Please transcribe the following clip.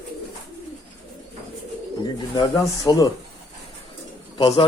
Bugün günlerden salı. Pazar.